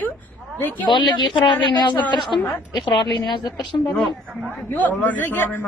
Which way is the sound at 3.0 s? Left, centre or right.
Left.